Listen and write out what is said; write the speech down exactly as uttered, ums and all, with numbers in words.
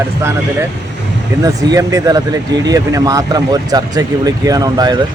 അടിസ്ഥാനത്തിൽ ഇന്ന് C M D തലത്തിൽ ടി ഡി എഫിനെ മാത്രം ഒരു ചർച്ചയ്ക്ക് വിളിക്കുകയാണ് ഉണ്ടായത്.